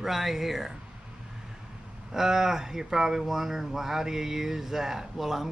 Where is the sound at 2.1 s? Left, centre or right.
Centre.